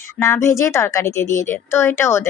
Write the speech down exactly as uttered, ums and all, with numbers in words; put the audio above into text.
না ভেজেই তরকারিতে দিয়ে দেন। তো এটা ওদের।